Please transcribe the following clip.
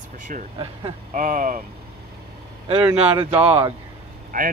For sure. They're not a dog. I